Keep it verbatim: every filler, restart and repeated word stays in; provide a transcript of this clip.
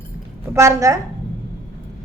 இப்போ பாருங்கள்.